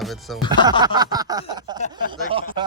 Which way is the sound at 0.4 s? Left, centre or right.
Centre.